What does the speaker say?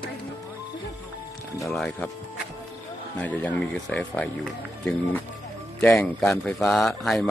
อันตรายครับ น่าจะยังมีกระแสไฟอยู่ จึงแจ้งการไฟฟ้าให้มา